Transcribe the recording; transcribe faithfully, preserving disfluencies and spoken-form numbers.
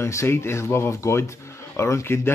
Inside is the love of God, our unconditional.